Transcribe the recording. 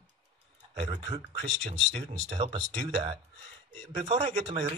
I recruit Christian students to help us do that. Before I get to my